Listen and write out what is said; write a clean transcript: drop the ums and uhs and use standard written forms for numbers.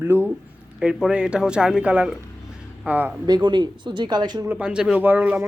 Blue, এরপরে এটা হচ্ছে আর্মি কালার, বেগুনি। সো যে কালেকশনগুলো পাঞ্জাবির ওভারঅল আমার।